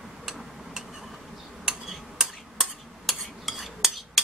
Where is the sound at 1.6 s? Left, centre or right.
Centre.